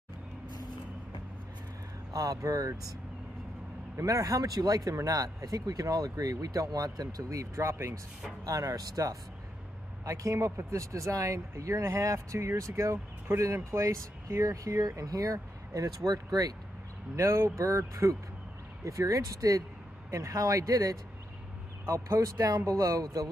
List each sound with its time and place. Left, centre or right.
2.1 s speech: right
3.9 s speech: right
4.9 s speech: right
8.5 s speech: right
10.0 s speech: right
17.1 s speech: right
20.1 s speech: right
21.8 s speech: right
22.7 s speech: right